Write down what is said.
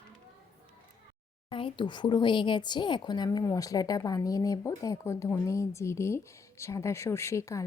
প্রায় দুপুর হয়ে গেছে, এখন আমি মশলাটা বানিয়ে নেব। দেখো ধনে, জিরে, সাদা সর্ষে, কালো।